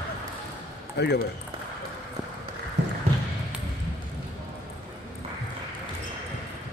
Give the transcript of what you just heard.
Hay que ver.